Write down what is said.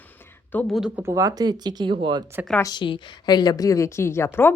То буду купувати тільки його. Це кращий гель для брів, який я пробувала.